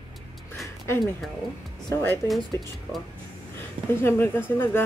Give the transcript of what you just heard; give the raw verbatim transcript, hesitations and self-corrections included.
Anyhow, so ito yung switch ko. Eh, syempre kasi nag